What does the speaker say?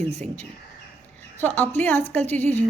जिन्सेंगची. So आपली आजकालची जी